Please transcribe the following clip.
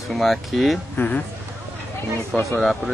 Filmar aqui, não posso olhar por